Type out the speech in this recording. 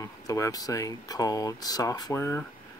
The website called Software.